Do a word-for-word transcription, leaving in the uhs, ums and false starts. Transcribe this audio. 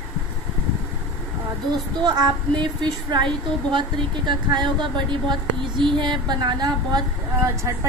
दोस्तों, आपने fish fry तो बहुत तरीके का खाया होगा, बट ये बहुत इजी है बनाना, बहुत झटपट।